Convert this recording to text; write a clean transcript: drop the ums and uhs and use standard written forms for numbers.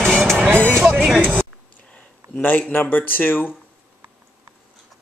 Night number 2.